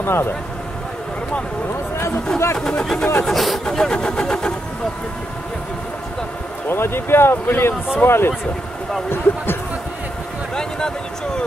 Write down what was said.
Надо. Он сразу туда кувыркнется. Он на тебя, блин, свалится. Да не надо ничего.